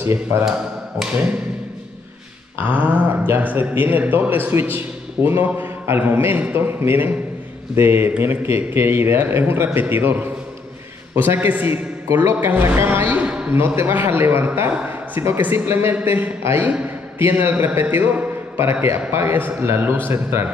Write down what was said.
Si es para, ok. Ah, ya se tiene doble switch. Uno al momento, miren, miren qué ideal, es un repetidor. O sea que si colocas la cama ahí, no te vas a levantar, sino que simplemente ahí tiene el repetidor para que apagues la luz central.